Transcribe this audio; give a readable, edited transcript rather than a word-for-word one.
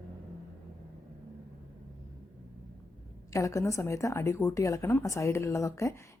ഇളക്കുന്ന സമയത്ത് അടി കൂട്ടി ഇളക്കണം. ആ സൈഡിലുള്ളതൊക്കെ.